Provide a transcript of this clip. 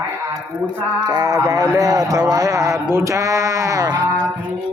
อาสน์บูชา ข้าไหว้แล้วถวายอาสน์บูชา สาธุ